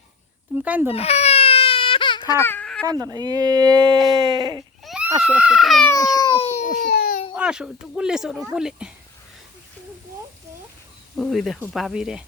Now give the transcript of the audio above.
তুমি কান্দো না, থাক, কান্দো না। এ আসো আসো, আসো আসো আসো, একটু গুলে সরো গুলে। ওই দেখো ভাবি রে।